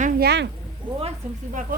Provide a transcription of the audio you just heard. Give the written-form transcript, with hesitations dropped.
ย่าง โอ้ยสมศรีว่า